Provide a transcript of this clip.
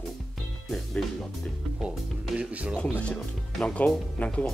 こうね、レジがあって、後ろこんなんしてるわけよ。なんかが。